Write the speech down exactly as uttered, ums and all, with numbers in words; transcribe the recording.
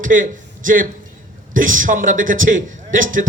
যে দৃশ্য আমরা দেখেছি, দেশটি।